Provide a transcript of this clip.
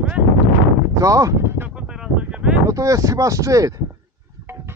Co? Dokąd teraz dojdziemy? No to jest chyba szczyt.